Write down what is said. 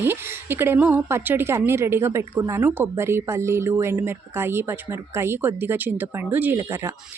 ఇక్కడేమో పచ్చడికి అన్నీ రెడీగా పెట్టుకున్నాను. కొబ్బరి, పల్లీలు, ఎండుమిరపకాయ, పచ్చిమిరపకాయ, కొద్దిగా చింతపండు, జీలకర్ర.